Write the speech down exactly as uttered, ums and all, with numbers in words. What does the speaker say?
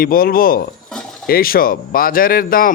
বলবো, এইসব বাজারের দাম।